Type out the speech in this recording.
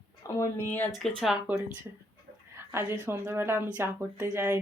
আমার মেয়ে আজকে চা করেছে। আজকে সন্ধ্যাবেলা আমি চা করতে যাই।